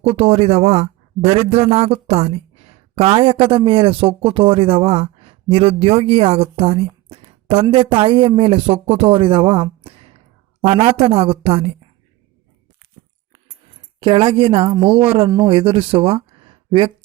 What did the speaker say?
ತೋರಿದವ ದರಿದ್ರನಾಗುತ್ತಾನೆ. ಕಾಯಕದ ಮೇಲೆ ಸೊಕ್ಕು ತೋರಿದವ ನಿರುದ್ಯೋಗಿಯಾಗುತ್ತಾನೆ. ತಂದೆ ತಾಯಿಯ ಮೇಲೆ ಸೊಕ್ಕು ತೋರಿದವ ಅನಾಥನಾಗುತ್ತಾನೆ. ಕೆಳಗಿನ ಮೂವರನ್ನು ಎದುರಿಸುವ ವ್ಯಕ್ತಿ.